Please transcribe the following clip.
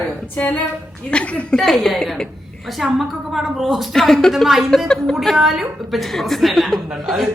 ചില ഇത് കിട്ടുക 5000. പക്ഷെ അമ്മക്കൊക്കെ പാടെ ബ്രോസ്റ്റ് വാങ്ങുമ്പോ അതിന്ന് കൂടിയാലും ഇപ്പൊ പ്രശ്നമില്ല. അത്.